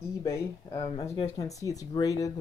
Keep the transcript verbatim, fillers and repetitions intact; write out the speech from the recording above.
eBay. Um, as you guys can see, it's graded.